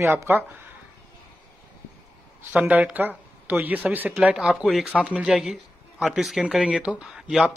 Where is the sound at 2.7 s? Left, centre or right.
Right.